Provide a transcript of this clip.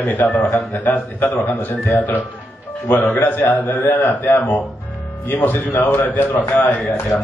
Está trabajando allá en teatro. Bueno, gracias Adriana, te amo. Y hemos hecho una obra de teatro acá, que la